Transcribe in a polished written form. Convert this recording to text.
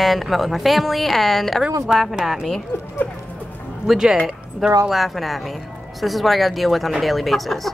And I'm out with my family, and everyone's laughing at me. Legit, they're all laughing at me. So this is what I got to deal with on a daily basis.